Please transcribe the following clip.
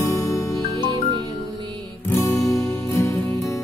Dimiliki.